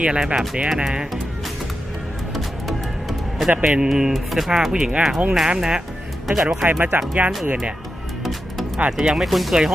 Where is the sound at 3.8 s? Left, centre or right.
Centre.